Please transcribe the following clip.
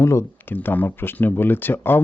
কিন্তু আমার প্রশ্নে বলেছে।